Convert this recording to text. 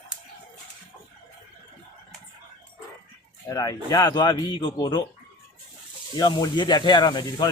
အဲ့ဒါရသွားပြီကိုကိုတို့။ ပြီးတော့ မိုလီပြန်ထည့်ရတော့မယ် ဒီတစ်ခေါက်။